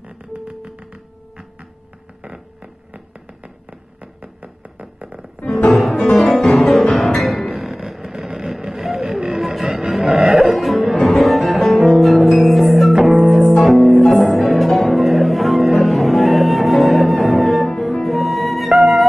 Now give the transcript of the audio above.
(no speech)